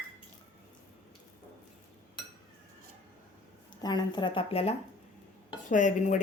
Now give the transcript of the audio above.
त्यानंतर आता आपल्याला सोयाबीन वडे.